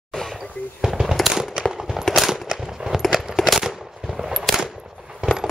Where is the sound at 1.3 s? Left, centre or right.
Right.